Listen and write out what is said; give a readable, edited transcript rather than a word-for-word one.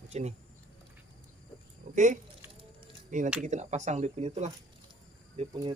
Macam ni. Okey. Ni nanti kita nak pasang dia punya tu lah. Dia punya.